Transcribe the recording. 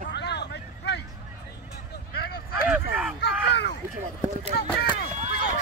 Make the play. Go get him. Go get him.